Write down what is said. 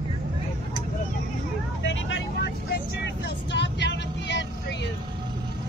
If anybody wants pictures, they'll stop down at the end for you.